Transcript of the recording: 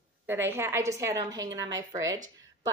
that I had. I just had them hanging on my fridge. But